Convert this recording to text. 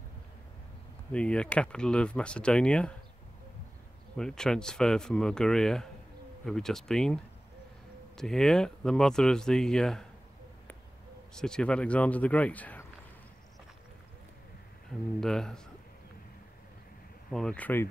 The capital of Macedonia, when it transferred from Megaria, where we've just been, to here, the mother of the city of Alexander the Great. And on a trade